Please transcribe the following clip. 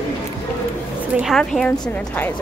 So they have hand sanitizer.